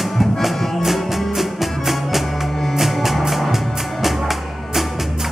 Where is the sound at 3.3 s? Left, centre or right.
Centre.